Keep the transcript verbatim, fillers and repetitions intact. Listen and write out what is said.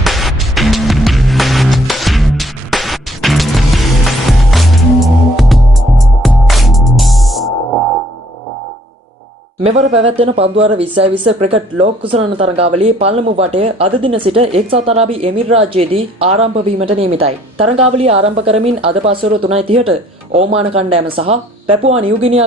මෙවර පැවැත්වෙන පන්දුවාර විස්සයි විස්ස ක්‍රිකට් ලෝක කුසලාන තරඟාවලියේ පළමු වටය අද දින සිට එක්සත් අරාබි එමිර් රාජ්‍යයේදී ආරම්භ වීමට නියමිතයි. තරඟාවලිය ආරම්භ කරමින් අද පස්වරු තුනයි තිහට ඕමාන කණ්ඩායම සහ පැපුවා නිව්ගිනියා.